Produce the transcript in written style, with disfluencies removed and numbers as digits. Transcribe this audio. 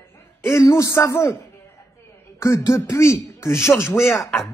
Et nous savons que depuis que George Weah a